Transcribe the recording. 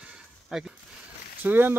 Aquí, subiendo.